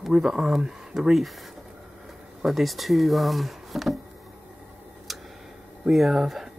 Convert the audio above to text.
River, the reef. But there's two, we have